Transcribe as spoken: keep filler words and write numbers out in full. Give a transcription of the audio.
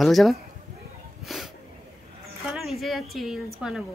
ভালো লাগছে না? চলো নিচে যাচ্ছি, রিলস বানাবো।